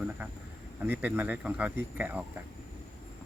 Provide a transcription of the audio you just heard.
นะครับ อันนี้เป็นเมล็ดของเขาที่แกะออกจาก